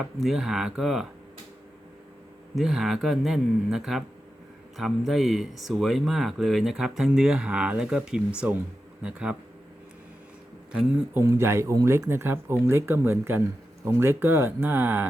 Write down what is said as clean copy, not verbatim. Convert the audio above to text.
เนื้อหาก็แน่นนะครับ ทำได้สวยมากเลยนะครับ ทั้งเนื้อหาและก็พิมพ์ทรงนะครับ ทั้งองค์ใหญ่องค์เล็กนะครับ องค์เล็กก็เหมือนกัน องค์เล็กก็น่า